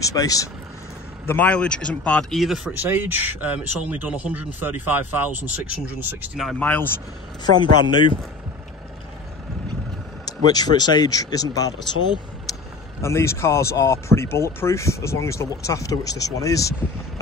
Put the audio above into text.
Space. The mileage isn't bad either for its age. It's only done 135,669 miles from brand new, which for its age isn't bad at all. And these cars are pretty bulletproof as long as they're looked after, which this one is.